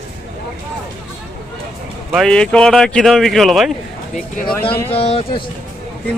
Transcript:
ভাই, এই কলাটা কি দামে বিক্রি হলো ভাই? বিক্রি হয়নি।